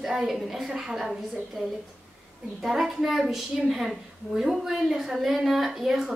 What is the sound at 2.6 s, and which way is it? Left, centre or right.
A woman's voice, centre.